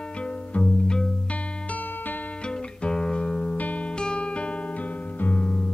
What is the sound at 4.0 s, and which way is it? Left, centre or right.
Music, centre.